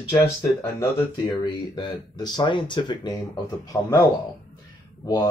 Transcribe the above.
Suggested another theory that the scientific name of the pomelo was.